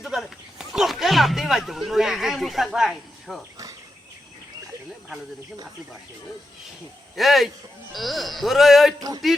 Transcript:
দোকানে কোকে লাথি মার দেবো। হ্যাঁ, মুস্তাক ভাই শোন, আসলে ভালো জিনিসে মাছি বসে। এই তোর ওই টুটি।